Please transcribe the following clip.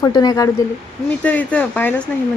Photo नाही काढू दिले. मी तर इथं पाहिलंच नाही.